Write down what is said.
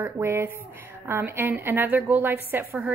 With and another GoLife set for her.